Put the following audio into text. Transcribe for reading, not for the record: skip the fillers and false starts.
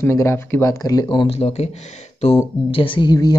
इसमें ग्राफ की बात कर ले ओम्स लॉ के, तो जैसे ही वी.